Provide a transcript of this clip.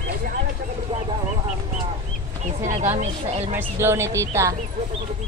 Kasi nagamit sa Elmer's Glow ni Tita.